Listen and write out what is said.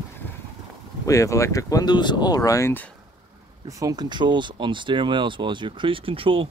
We have electric windows all around, your phone controls on the steering wheel as well as your cruise control.